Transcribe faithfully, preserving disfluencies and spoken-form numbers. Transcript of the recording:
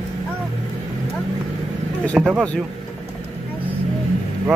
Esse aí tá vazio.